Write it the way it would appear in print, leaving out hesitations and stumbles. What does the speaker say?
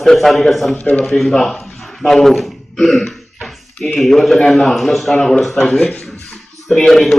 ರಸ್ತೆ ಸಾರಿಗೆ ಸಂಸ್ಥೆ ವತಿಯಿಂದ ನಾವು ಈ ಯೋಜನೆಯನ್ನ ಅನುಷ್ಠಾನಗೊಳಿಸ್ತಾ ಇದ್ವಿ. ಸ್ತ್ರೀಯರಿಗೆ.